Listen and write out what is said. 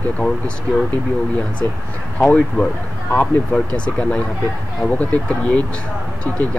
Account की security भी होगी यहाँ से। How it work, आपने वर्क कैसे करना है यहाँ पे, वो कहते हैं क्रिएट, ठीक है।